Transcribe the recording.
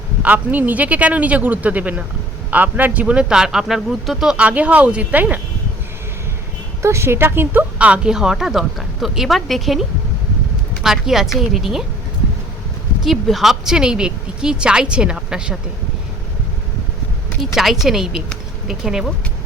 আপনি নিজেকে কেন নিজে গুরুত্ব দেবেন না? আপনার জীবনে আপনার গুরুত্ব তো আগে হওয়া উচিত, তাই না? তো সেটা কিন্তু আগে হওয়াটা দরকার। তো এবার দেখে নিই আর কি আছে এই রিডিংয়ে, কি ভাবছেন এই ব্যক্তি, কি চাইছেন আপনার সাথে, কি চাইছেন এই ব্যক্তি, দেখে নেব।